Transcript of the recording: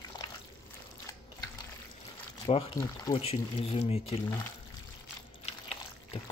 Пахнет очень изумительно.